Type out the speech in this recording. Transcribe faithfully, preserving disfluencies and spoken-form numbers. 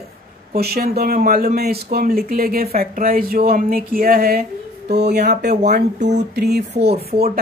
Question तो हमें मालूम है, इसको हम लिख लेंगे फैक्टराइज जो हमने किया है। तो यहाँ पे one two three four four.